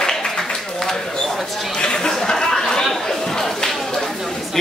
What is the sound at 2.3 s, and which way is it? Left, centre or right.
Chatter, centre.